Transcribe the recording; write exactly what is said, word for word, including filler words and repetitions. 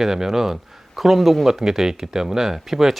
되면은 크롬 도금 같은 게 돼 있기 때문에 피부에.